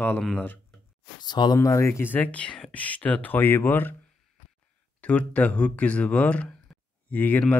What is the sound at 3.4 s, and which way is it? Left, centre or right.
Speech, left.